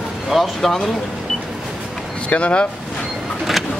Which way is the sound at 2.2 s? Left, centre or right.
Left.